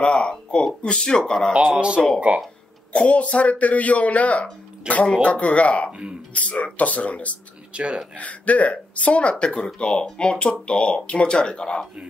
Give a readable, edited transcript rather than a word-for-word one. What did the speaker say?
ら、こう、後ろからちょうど、こうされてるような感覚がずっとするんです。めっちゃ嫌だね。で、そうなってくると、もうちょっと気持ち悪いから、